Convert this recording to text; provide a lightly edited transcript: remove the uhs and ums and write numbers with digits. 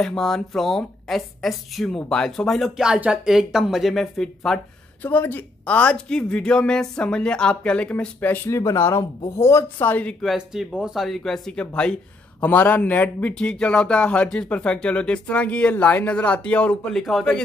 Rahman from SSG mobile. सो भाई लोग क्या हाल चाल, एकदम मजे में फिट फाट। सो बाबा जी आज की वीडियो में समझ लें आप कह लें कि मैं स्पेशली बना रहा हूँ, बहुत सारी रिक्वेस्ट थी, बहुत सारी रिक्वेस्ट थी कि भाई हमारा नेट भी ठीक चल रहा होता है, हर चीज़ परफेक्ट चल रही होती है, इस तरह की ये लाइन नज़र आती है और ऊपर लिखा होता है।